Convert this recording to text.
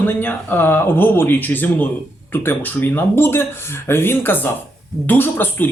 Обговорюючи зі мною ту тему, що війна буде, він казав дуже просту.